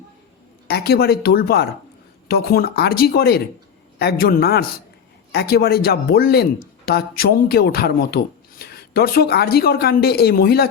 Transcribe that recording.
একেবারে তোলপাড়, তখন আরজিকরের একজন নার্স একেবারে যা বললেন তা চমকে ওঠার মতো। দর্শক, আরজিকর কাণ্ডে এই মহিলা